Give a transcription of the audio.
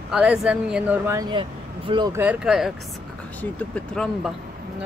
Ale ze mnie normalnie vlogerka jak z koziej dupy trąba. No.